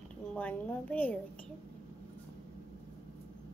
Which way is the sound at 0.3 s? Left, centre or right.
Centre.